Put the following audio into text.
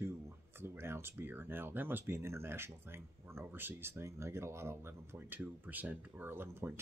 fluid ounce beer. Now, that must be an international thing or an overseas thing. I get a lot of 11.2% or 11.2